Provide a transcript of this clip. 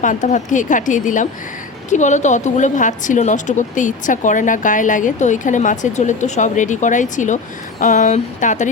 পান্তা ভাত খেয়ে কাটিয়ে দিলাম। কি বলো তো, অতগুলো ভাত ছিল, নষ্ট করতে ইচ্ছা করে না, গায়ে লাগে। তো এখানে মাছের ঝোলে তো সব রেডি করাই ছিল, তাড়াতাড়ি।